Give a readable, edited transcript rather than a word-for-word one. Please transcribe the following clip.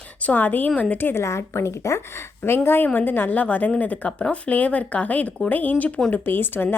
So அதையும் வந்துட்டு இதில் ஆட் பண்ணிக்கிட்டேன். வெங்காயம் வந்து நல்லா வதங்கினதுக்கப்புறம் ஃப்ளேவருக்காக இது கூட இஞ்சி பூண்டு பேஸ்ட் வந்து